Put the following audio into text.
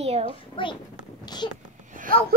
Wait. Oh.